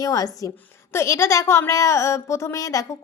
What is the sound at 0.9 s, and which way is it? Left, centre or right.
A woman's voice, left.